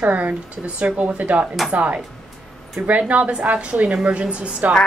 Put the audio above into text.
Turned to the circle with a dot inside. The red knob is actually an emergency stop.